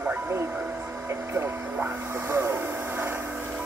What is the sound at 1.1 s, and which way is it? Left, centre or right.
Hum, right.